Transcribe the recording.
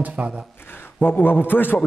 Quantify that? Well, first what we